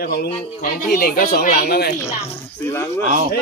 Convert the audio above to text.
ของลุงของพี่เด่งก็สองหลังแล้วไง สี่หลัง เอา